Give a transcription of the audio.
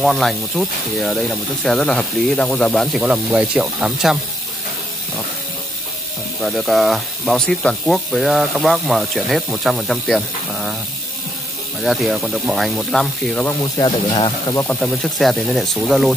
Ngon lành một chút thì đây là một chiếc xe rất là hợp lý, đang có giá bán chỉ có là 10.800.000. Đó. Và được bao ship toàn quốc với các bác mà chuyển hết 100% tiền. Ngoài ra thì còn được bảo hành 1 năm khi các bác mua xe tại cửa hàng. Các bác quan tâm đến chiếc xe thì liên hệ số Zalo.